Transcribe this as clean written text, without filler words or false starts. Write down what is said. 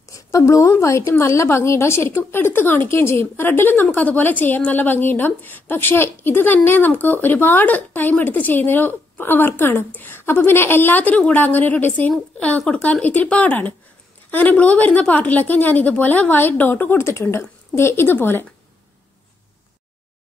അപ്പോൾ ബ്ലൂവും വൈറ്റും നല്ല ഭംഗിയുണ്ടാവും, ശരിക്കും എടുത്ത് കാണിക്കുകയും ചെയ്യും. റെഡിലും നമുക്കതുപോലെ ചെയ്യാം, നല്ല ഭംഗിയുണ്ടാവും. പക്ഷേ ഇത് തന്നെ നമുക്ക് ഒരുപാട് ടൈം എടുത്ത് ചെയ്യുന്നൊരു വർക്കാണ്. അപ്പോൾ പിന്നെ എല്ലാത്തിനും കൂടെ അങ്ങനെ ഒരു ഡിസൈൻ കൊടുക്കാൻ ഇത്തിരി പാടാണ്. അങ്ങനെ ബ്ലൂ വരുന്ന പാർട്ടിലൊക്കെ ഞാൻ ഇതുപോലെ വൈറ്റ് ഡോട്ട് കൊടുത്തിട്ടുണ്ട്, ദേ ഇതുപോലെ.